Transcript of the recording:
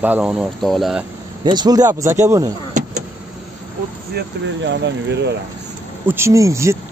Balon o'rtoqlar. Nechi pul deyapmiz aka buni? 37 bergan odamga beraveramiz. 3700.